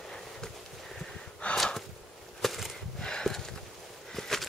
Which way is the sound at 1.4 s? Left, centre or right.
Left.